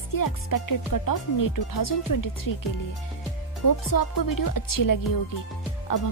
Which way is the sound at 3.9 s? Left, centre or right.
Left.